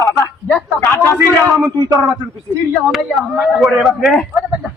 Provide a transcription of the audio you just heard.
গাটা সিরিয়াল মামুন তুই তোর বাচ্চা তুই। সিরিয়াল। ওরে বাপ রে।